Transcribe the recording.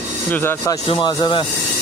Güzel taş bir malzeme.